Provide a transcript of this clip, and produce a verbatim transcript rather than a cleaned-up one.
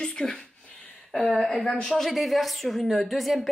Juste que euh, elle va me changer des verres sur une deuxième paire.